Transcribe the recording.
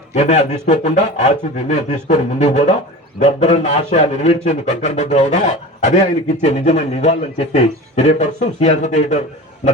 నిర్ణయాలు తీసుకోకుండా ఆచి నిర్ణయం తీసుకొని ముందుకు పోదాం. గద్దరన్న ఆశయాలు నెరవేర్చేందుకు కంకణబద్ధులు అవుదాం. అదే ఆయనకి ఇచ్చే నిజమైన నివాళులని చెప్పి తెలియపరుస్తూ సియాసత్ ఎడిటర్.